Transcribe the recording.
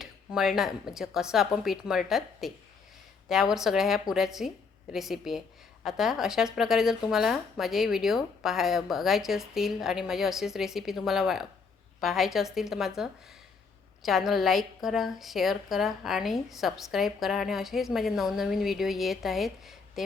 मळणं म्हणजे कसं आपण पीठ मळतात ते, त्यावर सगळ्या ह्या पुऱ्याची रेसिपी आहे. आता अशाच प्रकारे जर तुम्हाला माझे व्हिडिओ बघायचे असतील आणि माझे असेच रेसिपी तुम्हाला पाहायचे असतील तर माझं चॅनल लाईक करा, शेअर करा आणि सबस्क्राईब करा. आणि असेच माझे नवनवीन व्हिडिओ येत आहेत ते.